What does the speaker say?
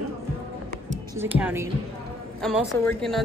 She's accounting. I'm also working on.